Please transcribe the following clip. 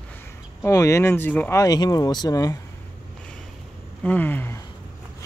얘는 지금 아예 힘을 못 쓰네.